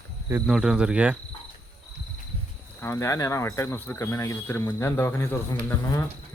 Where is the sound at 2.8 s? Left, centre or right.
Left.